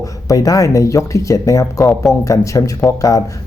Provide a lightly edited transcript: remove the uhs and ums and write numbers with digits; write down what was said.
ไปได้ในยกที่ 7 นะครับก็ป้องกันแชมป์เฉพาะกาล